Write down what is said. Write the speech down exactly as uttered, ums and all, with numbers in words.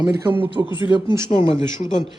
Amerikan mutfak usulü yapılmış normalde. Şuradan.